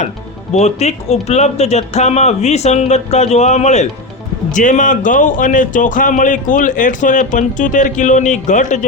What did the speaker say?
ભૌતિક ઉપલબ્ધ જથ્થામાં વિસંગતતા જોવા મળેલ, જેમાં ઘઉં અને ચોખા મળી કુલ 175 કિલોની ઘટ.